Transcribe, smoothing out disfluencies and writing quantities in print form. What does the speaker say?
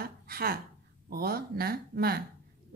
Ha, ghanama.